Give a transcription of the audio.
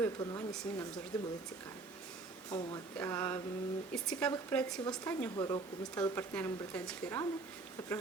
Планування сім'ї нам завжди були цікаві. От. Із цікавих проєктів останнього року ми стали партнером Британської ради. Це